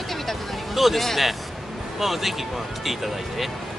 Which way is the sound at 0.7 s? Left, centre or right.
Centre.